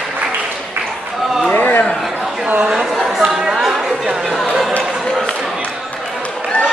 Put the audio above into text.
Yeah. Oh my God.